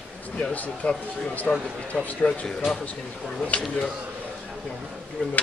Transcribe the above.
Yeah, this is a tough, start of a tough stretch of conference games for you. What's the, given the